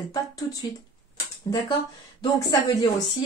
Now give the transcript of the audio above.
Pas tout de suite. D'accord? Donc ça veut dire aussi